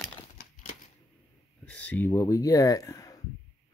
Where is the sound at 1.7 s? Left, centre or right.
Centre.